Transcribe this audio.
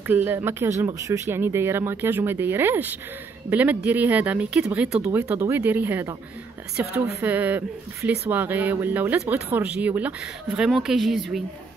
المكياج المغشوش، يعني دايرة مكياج وما دايراش، بلا ما ديري هذا. mais كي تبغي تضوي تضوي ديري هذا، surtout في les soirées ولا تبغي تخرجي ولا، vraiment كيجي زوين.